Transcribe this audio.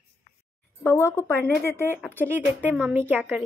बउआ को पढ़ने देते हैं। अब चलिए देखते हैं मम्मी क्या कर रही।